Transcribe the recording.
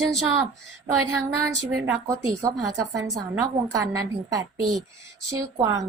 ชื่นชอบ โดยทางด้านชีวิตรักโก๊ะตี๋คบหากับแฟนสาวนอกวงการนานถึง 8 ปี ชื่อกวาง